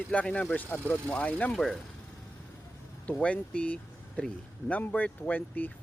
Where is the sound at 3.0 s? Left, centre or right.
Left.